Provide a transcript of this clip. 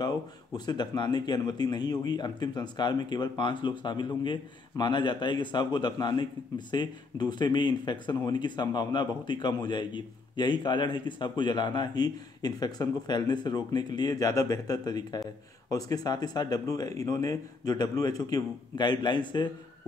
हो उसे दफनाने की अनुमति नहीं होगी। अंतिम संस्कार में केवल 5 लोग शामिल होंगे। माना जाता है कि शव को दफनाने से दूसरे में इन्फेक्शन होने की संभावना बहुत ही कम हो जाएगी। यही कारण है कि शव को जलाना ही इन्फेक्शन को फैलने से रोकने के लिए ज़्यादा बेहतर तरीका है। और उसके साथ ही साथ इन्होंने जो WHO की गाइडलाइंस है।